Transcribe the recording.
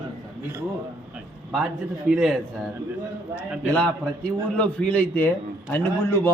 Sir మీకు బాధ్యత feel అయ్యారు సార్. ఇలా ప్రతి ఊర్లో ఫీల్ అయితే అన్ని గుళ్ళు.